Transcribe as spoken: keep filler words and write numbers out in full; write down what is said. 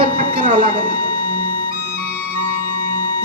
स्वयंपाक करावा लागेल.